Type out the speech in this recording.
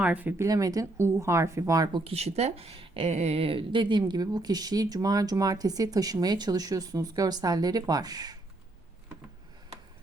Harfi bilemedin, U harfi var bu kişide. Dediğim gibi bu kişiyi cuma cumartesi taşımaya çalışıyorsunuz. Görselleri var.